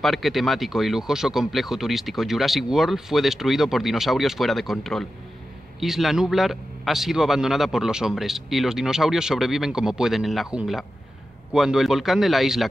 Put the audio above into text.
Parque temático y lujoso complejo turístico Jurassic World fue destruido por dinosaurios fuera de control. Isla Nublar ha sido abandonada por los hombres, y los dinosaurios sobreviven como pueden en la jungla. Cuando el volcán de la isla